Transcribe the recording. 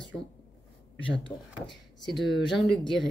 J'adore. C'est de Jean-Luc Guérin.